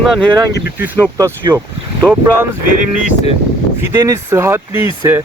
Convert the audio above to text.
Bunların herhangi bir püf noktası yok. Toprağınız verimliyse, fideniz sıhhatliyse,